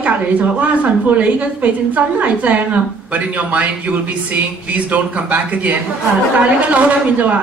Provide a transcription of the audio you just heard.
隔離就話：哇，神父你嘅避靜真係正啊！ But in your mind, you will be saying, "Please don't come back again." 啊，但係你嘅腦裏面就話。